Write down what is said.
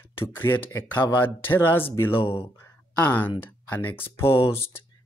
to create a covered terrace below and an exposed